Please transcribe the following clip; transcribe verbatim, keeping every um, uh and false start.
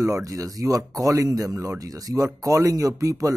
Lord Jesus. You are calling them, Lord Jesus. You are calling your people.